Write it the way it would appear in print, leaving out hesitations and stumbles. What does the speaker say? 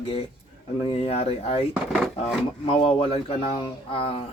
Ang nangyayari ay mawawalan ka ng